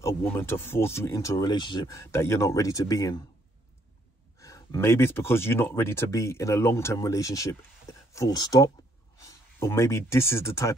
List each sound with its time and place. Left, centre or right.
0.0 s speech: centre
4.4 s speech: centre